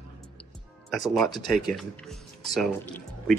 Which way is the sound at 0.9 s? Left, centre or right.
Centre.